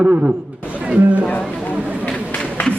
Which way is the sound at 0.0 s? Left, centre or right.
Right.